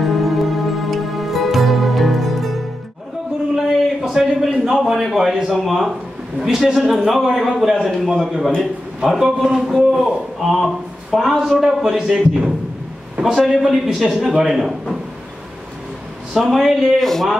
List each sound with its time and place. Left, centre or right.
0.2 s music: centre
3.5 s a sound: centre
4.6 s a man's voice: centre
13.6 s a man's voice: centre
16.3 s a man's voice: centre
17.0 s speech: centre